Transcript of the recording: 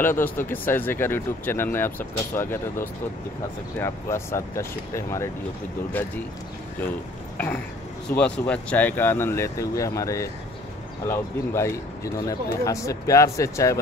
Hello दोस्तों, किस्सा ज़िक्र यूट्यूब चैनल में आप सबका स्वागत है। दोस्तों दिखा सकते हैं आपको आज 7 का शिफ्ट है। हमारे डीओपी दुर्गा जी जो सुबह सुबह चाय का आनंद लेते हुए, हमारे अलाउद्दीन भाई जिन्होंने अपने हाथ से प्यार से चाय।